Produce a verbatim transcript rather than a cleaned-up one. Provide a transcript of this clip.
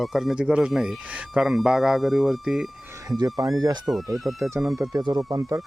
करण्याची गरज नाही, कारण बाग आगरीवरती जे पाणी जास्त होतं तर त्याच्यानंतर त्याचं रूपांतर.